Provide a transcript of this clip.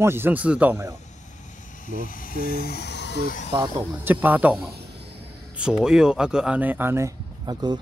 我是算四栋的哦。无，这八栋的。这八栋哦，左右啊阁按呢按呢，啊阁。